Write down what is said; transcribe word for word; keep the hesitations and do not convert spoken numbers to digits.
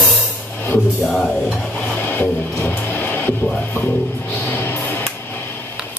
For the guy in the black clothes.